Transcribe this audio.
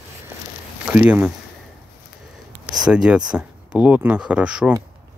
Клеммы садятся плотно, хорошо.